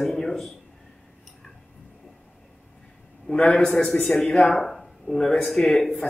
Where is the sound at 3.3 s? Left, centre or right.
Left.